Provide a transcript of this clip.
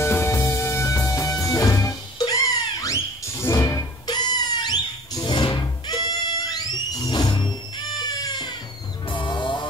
(no speech)